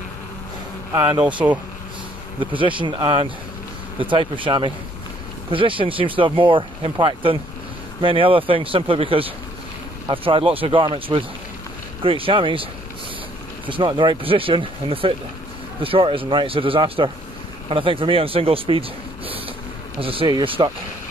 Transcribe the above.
And also the position and the type of chamois. Position seems to have more impact than many other things, simply because I've tried lots of garments with great chamois. If it's not in the right position and the fit, the short isn't right, it's a disaster. And I think for me on single speed, as I say, you're stuck.